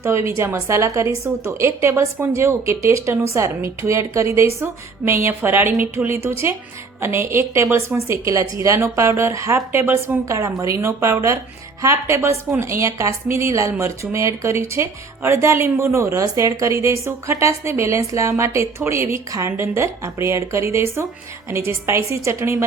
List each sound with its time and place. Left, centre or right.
0.0 s a woman's voice: right
4.6 s a woman's voice: right
10.2 s a woman's voice: right